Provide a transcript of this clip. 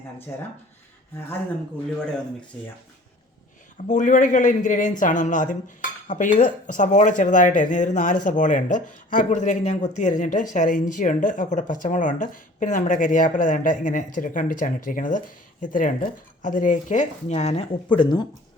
കാണിച്ചു തരാം. ആദ്യം നമുക്ക് ഉള്ളിവട ഒന്ന് മിക്സ് ചെയ്യാം. അപ്പോൾ ഉള്ളിവടയ്ക്കുള്ള ഇൻഗ്രീഡിയൻസ് ആണ് നമ്മൾ ആദ്യം. അപ്പോൾ ഇത് സബോള ചെറുതായിട്ട് അരിഞ്ഞ്, ഇതൊരു 4 സബോളയുണ്ട്. ആ കൂട്ടത്തിലേക്ക് ഞാൻ കൊത്തി അരിഞ്ഞിട്ട് ശകലം ഇഞ്ചിയുണ്ട്, ആ കൂടെ പച്ചമുളകുണ്ട്, പിന്നെ നമ്മുടെ കരിയാപ്പില വേണ്ട ഇങ്ങനെ ഇച്ചിരി കണ്ടിച്ചാണ് ഇട്ടിരിക്കുന്നത്. ഇത്രയുണ്ട്. അതിലേക്ക് ഞാൻ ഉപ്പിടുന്നു.